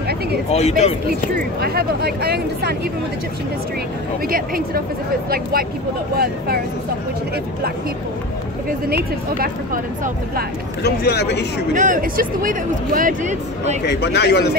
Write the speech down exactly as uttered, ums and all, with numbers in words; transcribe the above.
I think it's Oh, you don't? basically true. I have a, like I understand even with Egyptian history, we get painted off as if it's like white people that were the pharaohs and stuff, which is black people, because the natives of Africa themselves are black. As long as you don't have an issue with it. No, it's just the way that it was worded. Like, Okay, but now you understand.